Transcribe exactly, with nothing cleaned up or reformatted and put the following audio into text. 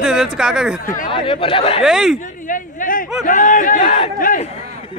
తెలుసు కాకా. ఏయ్.